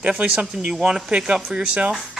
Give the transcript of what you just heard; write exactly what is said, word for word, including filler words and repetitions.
Definitely something you want to pick up for yourself.